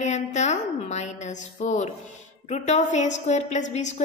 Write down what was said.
ఎంత? -4. Root of a square plus b square.